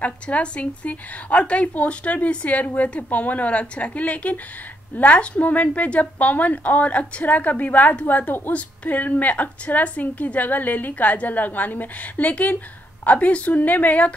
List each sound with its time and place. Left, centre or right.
0.0 s a woman's voice: left